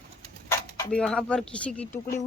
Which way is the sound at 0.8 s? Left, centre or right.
Centre.